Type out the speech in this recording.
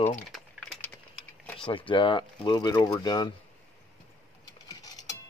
Just like that, a little bit overdone.